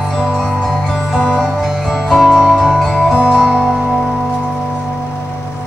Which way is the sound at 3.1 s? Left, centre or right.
Centre.